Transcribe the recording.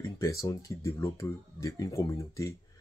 Une personne qui développe une communauté.